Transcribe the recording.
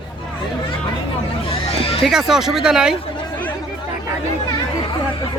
ঠিক আছে, অসুবিধা নাই।